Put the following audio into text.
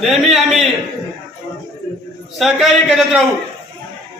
नेहमी आम्ही सहकार्य करत राहू.